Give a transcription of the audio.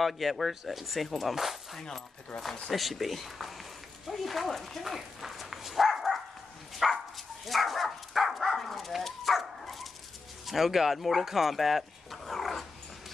Yet. Where's, let's see, hold on. Hang on, I'll pick her up in a second. There she be. Where are you going? Come here. Oh God, Mortal Kombat.